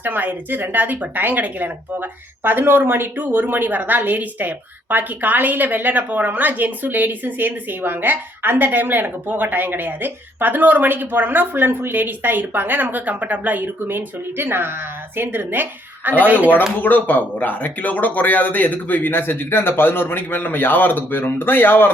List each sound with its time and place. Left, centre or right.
0.0 s speech: right
16.8 s a man's voice: left